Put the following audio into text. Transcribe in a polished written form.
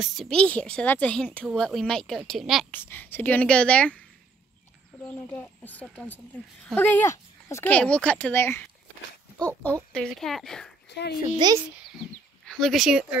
To be here, so that's a hint to what we might go to next. So do you want to go there? Hold on, I stepped on something. Okay, yeah, let's go. Okay, we'll cut to there. Oh, there's a cat. Catty. So this, Lucas, you, or